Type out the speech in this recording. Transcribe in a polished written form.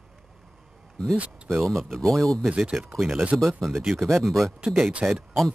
This film of the royal visit of Queen Elizabeth and the Duke of Edinburgh to Gateshead on